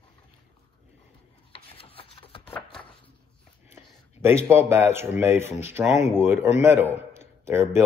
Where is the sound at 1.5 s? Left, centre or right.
Left.